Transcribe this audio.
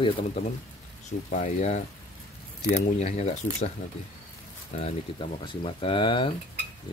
Ya teman-teman, supaya dia ngunyahnya nggak susah nanti. Nah, ini kita mau kasih makan.